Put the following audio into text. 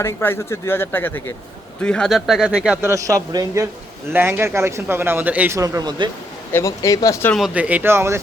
Starting price হচ্ছে 2000 টাকা থেকে। 2000 টাকা থেকে আপনারা সব রেঞ্জের লেহেঙ্গার কালেকশন পাবেন আমাদের এই শোরুমটার মধ্যে। এবং এই পাঁচটার মধ্যে এটাও আমাদের।